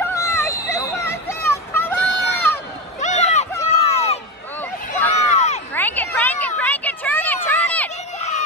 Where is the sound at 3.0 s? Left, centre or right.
Left.